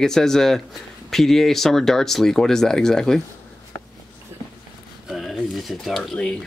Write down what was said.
It says PDA Summer Darts League. What is that exactly? It's a dart league.